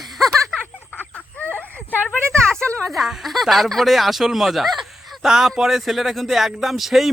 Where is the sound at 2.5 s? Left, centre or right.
Centre.